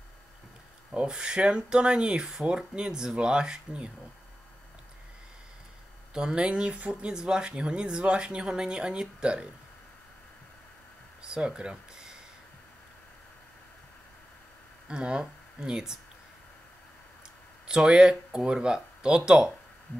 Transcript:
Ovšem to není furt nic zvláštního. To není furt nic zvláštního, nic zvláštního není ani tady. Sakra. No, nic. Co je kurva toto?